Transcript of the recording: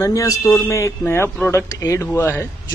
Ananya store में एक नया प्रोडक्ट ऐड हुआ है।